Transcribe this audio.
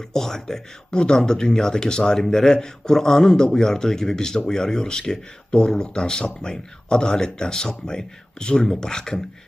O halde buradan da dünyadaki zalimlere Kur'an'ın da uyardığı gibi biz de uyarıyoruz ki doğruluktan sapmayın, adaletten sapmayın, zulmü bırakın.